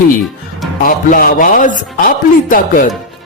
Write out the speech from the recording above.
आपला आवाज, आपली ताकद.